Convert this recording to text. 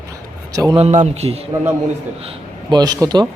আচ্ছা, ওনার নাম কি? ওনার নাম মনীষ দেব। বয়স কত?